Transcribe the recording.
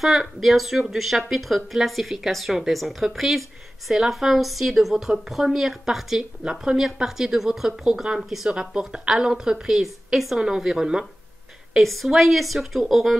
Fin, bien sûr, du chapitre classification des entreprises. C'est la fin aussi de votre première partie, la première partie de votre programme qui se rapporte à l'entreprise et son environnement. Et soyez surtout au rendez-vous.